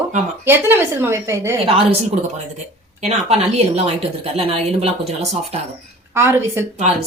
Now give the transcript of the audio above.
ஆமா. எத்தனை விசில்மா வைப்ப இது? இப்போ 6 விசில் கொடுக்க போறேன் இதுக்கு. ஏன்னா அப்பா நல்லி எலும்புலாம் வாங்கிட்டு வந்திருக்காருல, நான் எலும்புலாம் கொஞ்சம் நல்லா சாஃப்ட் ஆகும். 6 விசில். 6.